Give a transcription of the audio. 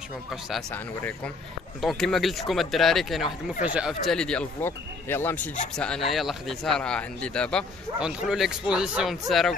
باش ما نبقاش ساعة ساعة نوريكم. Donc كما قلت لكم الدراري، كاينه واحد المفاجأة في التالي ديال ال vlog، يلا مشيت جبتها انايا، يلا خديتها راه عندي دابا. وندخلوا l'exposition نتساراو.